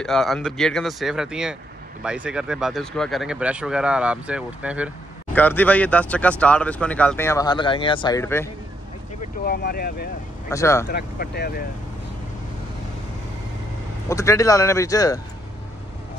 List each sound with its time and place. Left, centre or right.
0.0 s speech: centre
5.3 s speech: centre
9.4 s speech: left
10.5 s speech: centre
10.9 s speech: left
14.0 s speech: centre